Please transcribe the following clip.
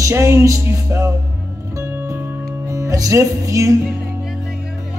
Changed you felt as if you.